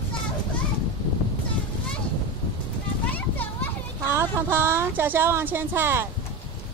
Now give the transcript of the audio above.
好，彤彤，脚脚往前踩。